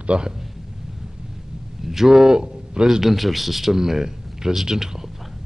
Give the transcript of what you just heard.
है जो presidential system में प्रेसिडेंट का होता है।